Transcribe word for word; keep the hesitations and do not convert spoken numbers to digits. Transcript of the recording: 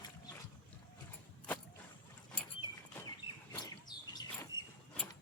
(no speech)